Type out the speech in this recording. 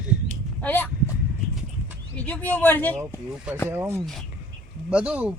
અરે, બીજું પીવું પડશે. પીવું પડશે આમ બધું.